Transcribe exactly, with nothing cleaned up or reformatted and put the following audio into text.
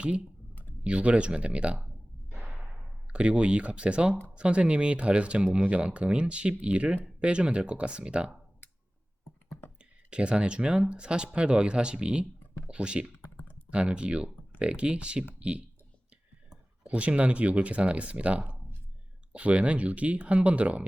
육을 해주면 됩니다. 그리고 이 값에서 선생님이 달에서 잰 몸무게만큼인 십이를 빼주면 될 것 같습니다. 계산해주면 사십팔 더하기 사십이, 구십 나누기 육 빼기 십이, 구십 나누기 육을 계산하겠습니다. 구에는 육이 한 번 들어갑니다.